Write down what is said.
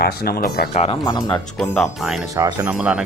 శాసనముల ప్రకారం మనం నడుచుకుందాం. ఆయన శాసనములు.